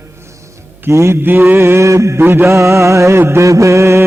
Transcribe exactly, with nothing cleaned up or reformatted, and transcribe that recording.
কি দিয়ে বিদায় দেবে?